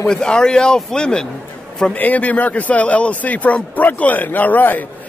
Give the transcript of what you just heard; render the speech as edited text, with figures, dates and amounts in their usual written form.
With Ariel Fliman from A&B American Style LLC from Brooklyn. All right.